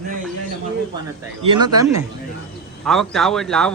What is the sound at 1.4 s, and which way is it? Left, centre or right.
Speech, centre.